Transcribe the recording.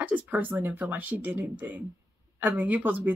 I just personally didn't feel like she did anything. I mean, you're supposed to be